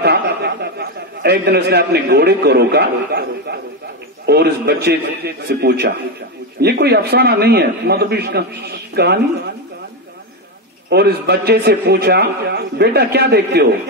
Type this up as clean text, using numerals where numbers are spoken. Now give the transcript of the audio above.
था। एक दिन उसने अपने घोड़े को रोका और इस बच्चे से पूछा, ये कोई अफसाना नहीं है, मतलब कहानी। और इस बच्चे से पूछा, बेटा क्या देखते हो?